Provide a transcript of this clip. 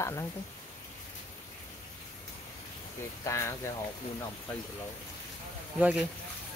ដាក់ហ្នឹងទៅ គេកាគេរក4ដល់20គីឡូ យកគេ។